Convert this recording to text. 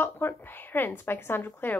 Clockwork Prince by Cassandra Clare.